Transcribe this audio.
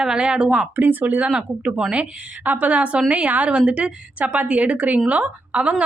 விளையாடுவோம் அப்படின்னு சொல்லி தான் நான் கூப்பிட்டு போனேன். அப்போ தான் சொன்னேன், யார் வந்துட்டு சப்பாத்தி எடுக்கிறீங்களோ அவங்க.